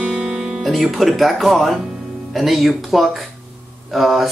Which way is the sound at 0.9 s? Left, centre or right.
Centre.